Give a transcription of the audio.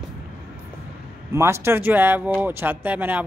Master जो है वो छत है, मैंने।